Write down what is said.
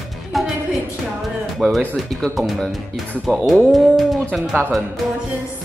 原来可以调的。我以为是一个功能一次过哦，这样大声。我先。